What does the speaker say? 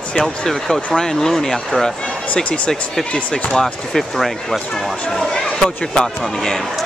Seattle Pacific coach Ryan Looney after a 66-56 loss to 5th-ranked Western Washington. Coach, your thoughts on the game?